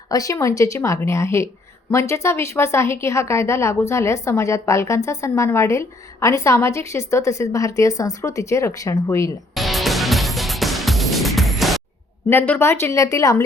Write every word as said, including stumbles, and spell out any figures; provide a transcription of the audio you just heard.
अशी मंचची मागणी आहे. मंचचा विश्वास आहे की हा कायदा लागू झाल्यास समाजात पालकांचा सन्मान वाढेल आणि सामाजिक शिस्त तसेच भारतीय संस्कृतीचे रक्षण होईल. नंदुरबार जिल्ह्यातील आमली.